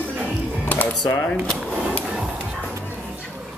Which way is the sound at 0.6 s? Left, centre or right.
Left.